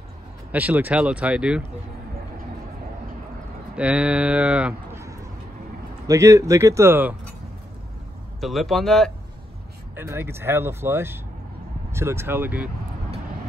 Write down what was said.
That shit looks hella tight, dude. Damn. Look at the lip on that, and like it's hella flush. Shit looks hella good.